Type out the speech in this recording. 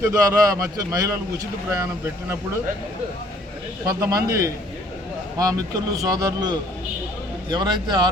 ద్వారా మహిళలకు ఉచిత ప్రయాణం పెట్టినప్పుడు కొంతమంది మా మిత్రులు, సోదరులు ఎవరైతే